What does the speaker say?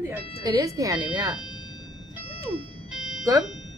It is candy, yeah. Good?